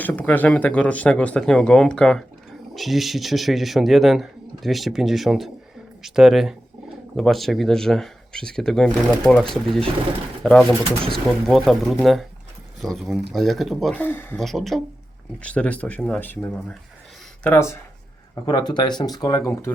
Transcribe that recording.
Jeszcze pokażemy tego rocznego ostatniego gołąbka. 3361 254. Zobaczcie, jak widać, że wszystkie te gołębie na polach sobie gdzieś radzą, bo to wszystko od błota brudne. Zadzwoń. A jakie to była tam? Wasz oddział? 418 my mamy. Teraz akurat tutaj jestem z kolegą, który